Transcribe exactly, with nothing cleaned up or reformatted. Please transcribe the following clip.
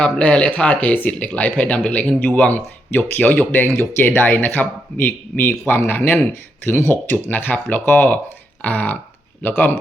แร่และธาตุกายสิทธิ์เหล็กไหลไพรดำเหล็กไหลเงินยวงหยกเขียวหยกแดงหยกเจไดนะครับมีมีความหนาแน่นถึง หก จุดนะครับ แล้วก็อ่าแล้วก็